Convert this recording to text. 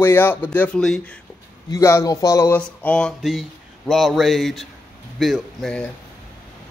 Way out, but definitely you guys gonna follow us on the Raw Rage build, man.